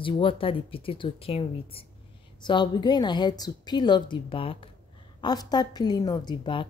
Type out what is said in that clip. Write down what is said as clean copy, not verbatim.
The water the potato came with. So I'll be going ahead to peel off the back. After peeling off the back,